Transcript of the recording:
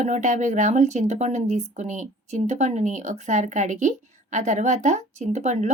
150 గ్రాముల చింతపండుని తీసుకుని చింతపండుని ఒకసారి కడిగి ఆ తర్వాత చింతపండులో